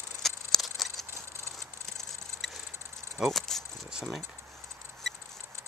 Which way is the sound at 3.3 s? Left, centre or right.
Centre.